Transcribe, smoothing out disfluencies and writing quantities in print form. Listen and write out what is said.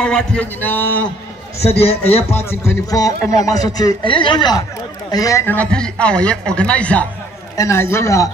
Wadeɛ nyinaa sɛdeɛ ɛyɛ party mpanimfoɔ ɔmo a ɔmo aso te, ɛyɛ yɛwura, ɛyɛ Nana Bi a ɔyɛ organizer, ɛna yɛwura.